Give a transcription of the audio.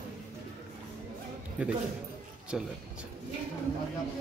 ये देखिए, चलो।